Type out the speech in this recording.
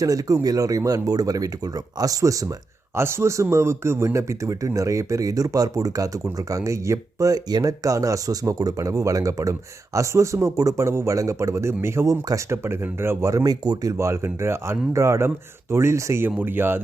சேனலுக்கு உங்கள் எல்லாரையுமே அன்போடு வரவேற்றுக் கொள்கிறோம். அஸ்வசுமவுக்கு விண்ணப்பித்துவிட்டு நிறைய பேர் எதிர்பார்ப்போடு காத்து கொண்டிருக்காங்க. எப்போ எனக்கான அஸ்வெசும கொடுப்பனவு வழங்கப்படும்? அஸ்வசும கொடுப்பனவு வழங்கப்படுவது மிகவும் கஷ்டப்படுகின்ற, வறுமை கோட்டில் வாழ்கின்ற, அன்றாடம் தொழில் செய்ய முடியாத.